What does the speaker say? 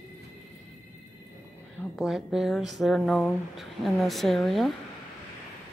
Black bears, they're known in this area.